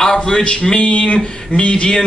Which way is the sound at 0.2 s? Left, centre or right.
Left.